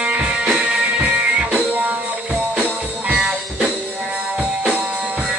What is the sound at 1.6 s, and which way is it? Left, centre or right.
Music, right.